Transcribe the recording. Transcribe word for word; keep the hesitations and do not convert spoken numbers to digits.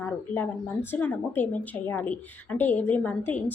Eleven months మనము payment చేయాలి. అంటే ఎవ్రీ మంత్.